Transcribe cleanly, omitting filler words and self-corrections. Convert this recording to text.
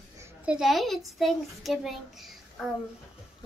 Today it's Thanksgiving.